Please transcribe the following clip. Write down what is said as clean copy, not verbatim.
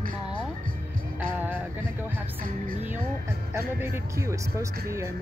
Mall. Gonna go have some meal at Elevated Q. It's supposed to be a